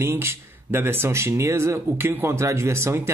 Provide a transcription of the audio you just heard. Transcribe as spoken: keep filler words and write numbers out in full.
Links da versão chinesa, o que eu encontrar de versão internacional.